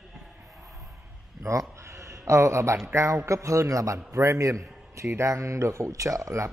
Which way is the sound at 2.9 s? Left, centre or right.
Right.